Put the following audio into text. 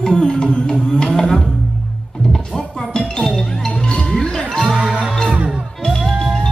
ครับ พบกับพี่โป่งหินเหล็กไฟครับ